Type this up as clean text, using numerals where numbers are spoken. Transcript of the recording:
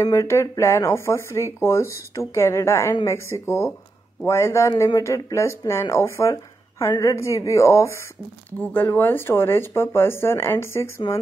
Unlimited plan offer free calls to Canada and Mexico, while the Unlimited Plus plan offer 100 GB of Google One storage per person and 6 months.